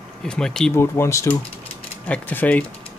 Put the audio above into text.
If my keyboard wants to activate.